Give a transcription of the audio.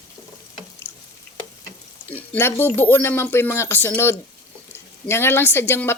Nabubuo naman pu yung mga kasunod. Nya nga lang sadyang.